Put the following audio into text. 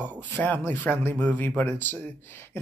Family-friendly movie, but it's